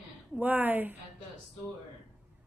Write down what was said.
Why? At that store.